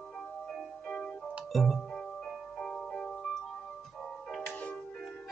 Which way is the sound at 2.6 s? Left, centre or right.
Left.